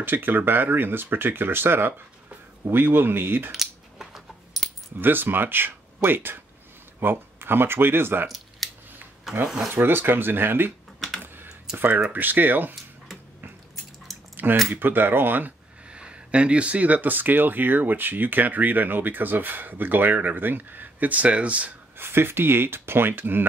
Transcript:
Particular battery in this particular setup, we will need this much weight. Well, how much weight is that? Well, that's where this comes in handy. You fire up your scale and you put that on, and you see that the scale here, which you can't read, I know, because of the glare and everything, it says 58.9